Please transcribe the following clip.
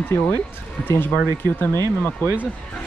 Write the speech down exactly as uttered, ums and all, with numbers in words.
e oito. Tem de barbecue também, mesma coisa.